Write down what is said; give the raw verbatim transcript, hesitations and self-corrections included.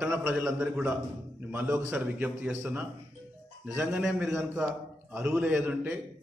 పట్టణ ప్రజలందరికీ కూడా నేను మళ్ళీ ఒకసారి విజ్ఞప్తి చేస్తున్నా, నిజంగానే మీరు కనుక అర్హులు ఏదుంటే.